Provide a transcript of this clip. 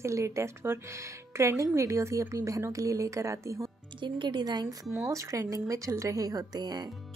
Latest और trending videos ही अपनी बहनों के लिए लेकर आती हूँ, जिनके designs most trending में चल रहे होते हैं।